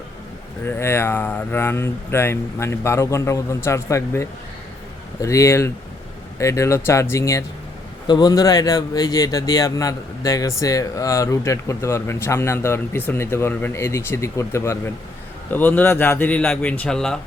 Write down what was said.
Run time মানে 12 ঘন্টার মতন চার্জ থাকবে। রিয়েল এটা হলো চার্জিংয়ের। তো বন্ধুরা, এটা এই যে এটা দিয়ে আপনার দেখা গেছে রোটেট করতে পারবেন, সামনে আনতে পারবেন, পিছন নিতে পারবেন, এদিক সেদিক করতে পারবেন। তো বন্ধুরা, যাদেরই লাগবে ইনশাল্লাহ।